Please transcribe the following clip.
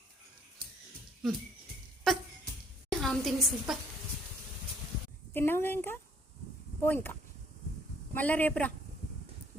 ఆమె తినేసింది. తిన్నావుగా, ఇంకా పో, ఇంకా మళ్ళా రేపు రా.